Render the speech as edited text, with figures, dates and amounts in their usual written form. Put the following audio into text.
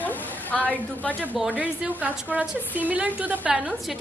আর দুপাটা বর্ডার্সেও কাজ করা আছে, similar to the panel যেটা।